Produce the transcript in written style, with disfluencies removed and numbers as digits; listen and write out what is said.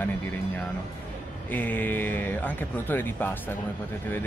Di Regnano e anche produttore di pasta, come potete vedere.